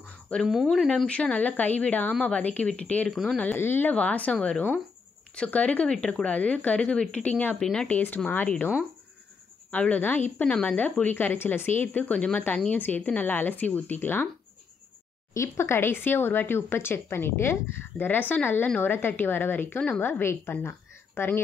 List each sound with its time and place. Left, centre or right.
0.5 s speech: centre
0.8 s speech: centre
3.1 s speech: centre
3.5 s speech: left
7.5 s speech: centre
7.9 s speech: left
9.7 s speech: left
10.4 s speech: centre
10.8 s speech: left
15.3 s a woman's voice: left